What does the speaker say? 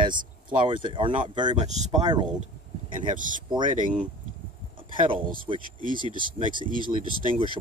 Has flowers that are not very much spiraled and have spreading petals, which makes it easily distinguishable.